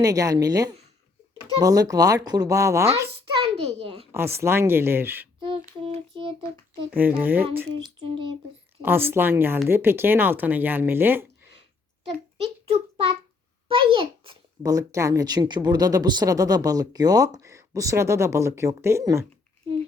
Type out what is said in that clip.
Ne gelmeli? Balık var, kurbağa var. Aslan değil. Aslan gelir. Evet. Aslan geldi. Peki en alta ne gelmeli? Tabii tupat bayıt. Balık gelmeli. Çünkü burada da bu sırada da balık yok. Bu sırada da balık yok, değil mi?